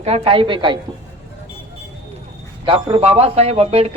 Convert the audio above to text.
ಕಾಯಬೇಕಾಯ್ತು. Doctor Baba Saheb Ambedkar.